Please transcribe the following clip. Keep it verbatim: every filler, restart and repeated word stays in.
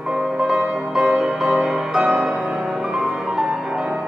(no speech)